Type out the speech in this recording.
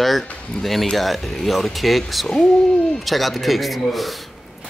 Shirt. And then he got, yo, the kicks. Ooh, check out the kicks.